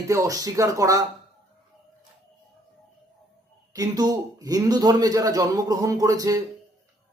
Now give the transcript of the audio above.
অস্বীকার করা। কিন্তু হিন্দু ধর্মে যারা জন্মগ্রহণ করেছে।